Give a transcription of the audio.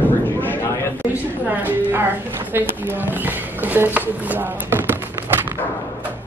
We should put our safety on, because that should be loud.